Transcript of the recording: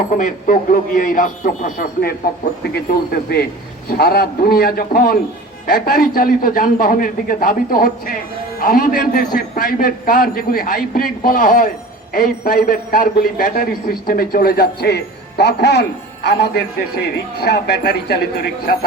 রকমের তোগলগি এই রাষ্ট্র প্রশাসনের পক্ষ থেকে চলতেছে। সারা দুনিয়া যখন ব্যাটারি চালিত যানবাহনের দিকে ধাবিত হচ্ছে, আমাদের দেশে প্রাইভেট কার যেগুলি হাইব্রিড বলা হয়, এই প্রাইভেট কারগুলি ব্যাটারি সিস্টেমে চলে যাচ্ছে। তখন আমাদের দেশে রিক্সা, ব্যাটারি চালিত রিক্সা।